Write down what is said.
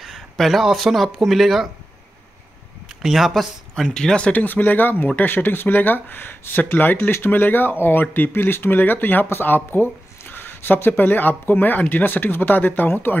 पहला ऑप्शन आपको मिलेगा यहाँ पर एंटीना सेटिंग्स मिलेगा, मोटर सेटिंग्स मिलेगा, सैटेलाइट लिस्ट मिलेगा और टीपी लिस्ट मिलेगा। तो यहाँ पर आपको सबसे पहले आपको मैं एंटीना सेटिंग्स बता देता हूँ। तो।